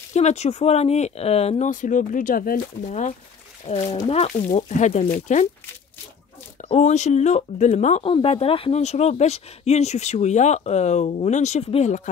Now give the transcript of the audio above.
كما تشوفوا راني نوصلو ب l'eau javel مع امو، هذا ما كان، ونشلو بالماء ومن بعد راح ننشرو باش ينشف شوية وننشف به.